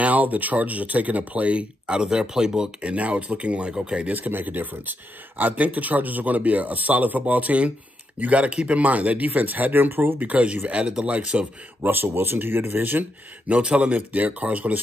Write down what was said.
Now the Chargers are taking a play out of their playbook, and now it's looking like, okay, this can make a difference. I think the Chargers are going to be a solid football team. You got to keep in mind that defense had to improve because you've added the likes of Russell Wilson to your division. No telling if Derek Carr is going to